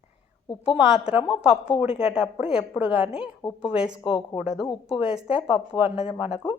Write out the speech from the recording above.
ఉప్పు మాత్రము పప్పు ఉడికేటప్పుడు ఎప్పుడు కానీ ఉప్పు వేసుకోకూడదు. ఉప్పు వేస్తే పప్పు అన్నది మనకు.